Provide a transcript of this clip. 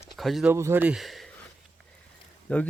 가지더부사리 여기.